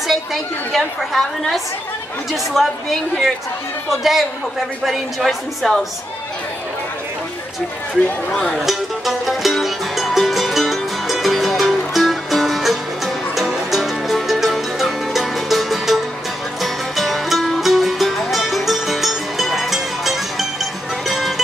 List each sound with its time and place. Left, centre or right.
0.1 s a woman's voice: centre
8.3 s speech: centre
8.5 s music: centre